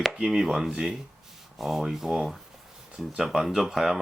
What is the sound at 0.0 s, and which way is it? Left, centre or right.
Speech, centre.